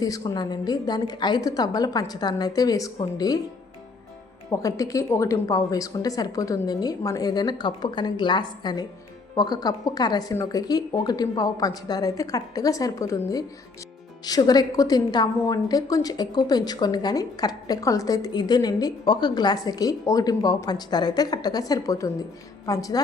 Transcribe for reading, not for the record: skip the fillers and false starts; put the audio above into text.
తీసుకున్నానండి. దానికి 5 తవ్వల పంచదారను అయితే వేసుకోండి. 1కి 1.25 వేసుకుంటే సరిపోతుందండి. మనం ఏదైనా కప్పు కానీ గ్లాస్ కానీ ఒక కప్పు కరసినొకకి 1.25 పంచదార అయితే కరెక్ట్గా సరిపోతుంది. షుగర్ ఎక్కువ తింటాము అంటే కొంచెం ఎక్కువ పెంచుకోండి, కానీ కరెక్ట్ కొలత అయితే ఇదేనండి. ఒక గ్లాసుకి 1.25 పంచదార అయితే కరెక్ట్గా సరిపోతుంది. పంచదార.